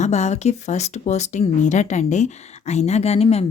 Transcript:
మా బావకి first posting Meerut అండి. అయినా కానీ మేము